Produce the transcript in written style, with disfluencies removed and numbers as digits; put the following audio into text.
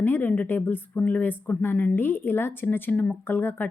2 table స్పూన్లు వేసుకుంటున్నానండి. ఇలా చిన్న చిన్న ముక్కలుగా కట్